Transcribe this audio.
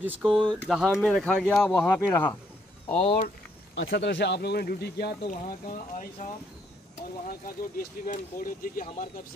जिसको जहाँ में रखा गया वहाँ पे रहा और अच्छा तरह से आप लोगों ने ड्यूटी किया, तो वहाँ का आई साहब और वहाँ का जो डीएसपी मैम बोल रहे थे कि हमारे तरफ से।